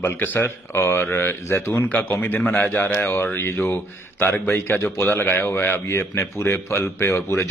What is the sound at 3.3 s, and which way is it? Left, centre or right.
A man's voice, left.